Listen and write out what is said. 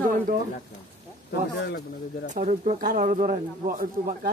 ধরেন তো। আর একটু কার আরো ধরেন, একটু।